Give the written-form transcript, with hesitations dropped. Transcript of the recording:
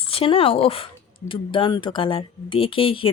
না, ওহ দুর্দান্ত কালার, দেখেই।